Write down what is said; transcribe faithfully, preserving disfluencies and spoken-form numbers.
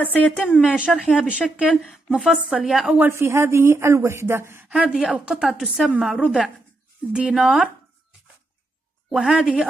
سيتم شرحها بشكل مفصل يا أول في هذه الوحدة. هذه القطعة تسمى ربع دينار، وهذه.